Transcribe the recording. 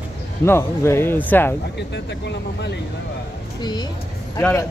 No, o sea. Aquí está con la mamá le ayudaba. Sí. Ya.